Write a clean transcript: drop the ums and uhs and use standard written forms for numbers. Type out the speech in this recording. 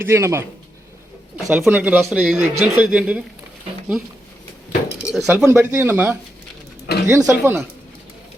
తీయండమ్మా. Cell phone పెట్టుకుని రాస్తున్నా. ఇది ఎగ్జామ్స్ ఇది ఏంటి? సెల్ ఫోన్ బయట తీయండి అమ్మా, తీయండి సెల్ ఫోన్.